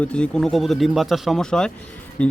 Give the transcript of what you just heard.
যদি কোনো কবুতর ডিম বাচ্চার সমস্যা হয়।